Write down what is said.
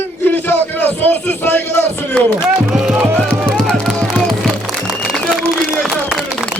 Gülüç halkına sonsuz saygılar sunuyorum. Allah razı olsun. Bize bugünü yaşattığınız için.